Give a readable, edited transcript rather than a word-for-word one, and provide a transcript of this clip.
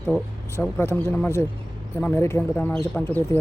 તો સૌ પ્રથમ જે નંબર છે એમાં મેરિટ રેન્ક બતાવવામાં આવે છે 75થી.